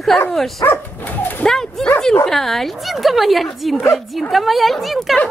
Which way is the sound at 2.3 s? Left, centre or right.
Centre.